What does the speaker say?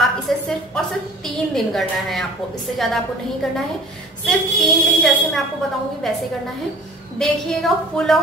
आप इसे सिर्फ और सिर्फ 3 दिन करना है आपको, इससे ज़्यादा आपको नहीं करना है। सिर्फ 3 दिन जैसे मैं आपको बताऊंगी वैसे करना है। देखिएगा फुल ऑफ।